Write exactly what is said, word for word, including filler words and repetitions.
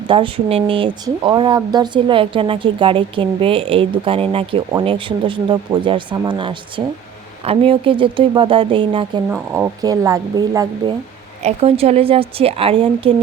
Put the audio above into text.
আবদার শুনে নিয়েছি। ওর আবদার ছিল একটা নাকি গাড়ি কিনবে, এই দোকানে নাকি অনেক সুন্দর সুন্দর পূজার সামান আসছে। আমি ওকে যতই বাধা দেই না কেন ওকে লাগবেই লাগবে। এখন চলে যাচ্ছি আরিয়ানকে।